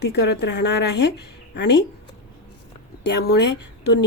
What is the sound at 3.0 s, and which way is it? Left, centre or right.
Speech, left.